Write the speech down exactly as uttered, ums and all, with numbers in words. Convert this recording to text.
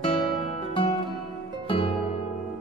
(no speech)